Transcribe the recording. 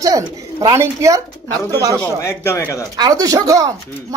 Running pair মাত্র 1200। একদম 1000। আরো 200 কম।